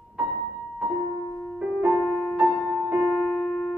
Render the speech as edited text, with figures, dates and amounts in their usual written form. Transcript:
(no speech)